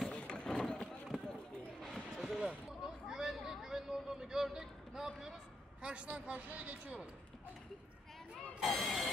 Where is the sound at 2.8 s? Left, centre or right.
Centre.